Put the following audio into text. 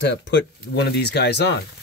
to put one of these guys on.